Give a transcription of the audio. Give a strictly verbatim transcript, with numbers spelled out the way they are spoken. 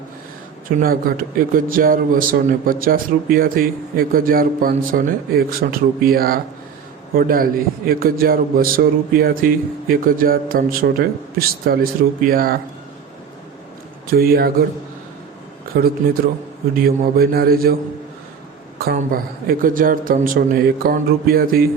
જુનાગઢ એક હજાર બસો ને પચાસ રૂપિયાથી એક હજાર પાંચસો ને એકસઠ રૂપિયા. વડાલી એક હજાર બસો રૂપિયાથી એક હજાર ત્રણસો ને પિસ્તાલીસ રૂપિયા. જોઈએ આગળ ખેડૂત મિત્રો, વિડીયોમાં બન્યા રહેજો. ખાંભા એક હજાર ત્રણસો ને એકાવન રૂપિયાથી.